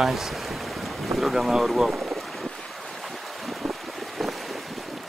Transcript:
Gdańsk, droga na Orłowo.